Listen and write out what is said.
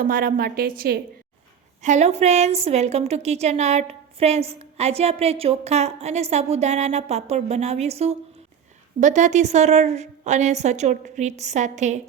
તમારા માટે છે. Hello friends, welcome to Kitchen Art. Friends, આજે આપણે ચોખા અને સાબુદાણાના પાપડ બનાવીશું, બધાથી સરળ અને સચોટ રીત સાથે.